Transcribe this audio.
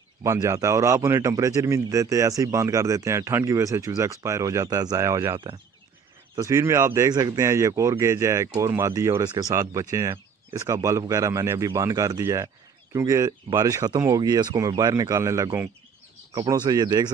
बन जाता है। और आप उन्हें टेम्परेचर भी नहीं देते, ऐसे ही बंद कर देते हैं, ठंड की वजह से चूज़ा एक्सपायर हो जाता है, ज़ाया हो जाता है। तस्वीर में आप देख सकते हैं ये एक और गेज है, एक और मादी है और इसके साथ बच्चे हैं। इसका बल्ब वगैरह मैंने अभी बंद कर दिया है क्योंकि बारिश ख़त्म हो गई है, इसको मैं बाहर निकालने लगा हूँ। कपड़ों से ये देख।